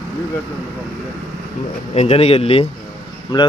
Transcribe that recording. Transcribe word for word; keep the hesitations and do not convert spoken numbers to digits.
हेंच्यांनी केल्ली म्हणल्यार.